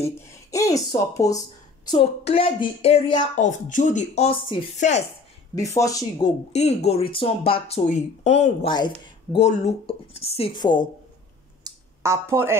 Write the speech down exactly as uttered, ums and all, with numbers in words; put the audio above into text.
He suppose to clear the area of Judy Austin first before she go, he go return back to his own wife, go look seek for.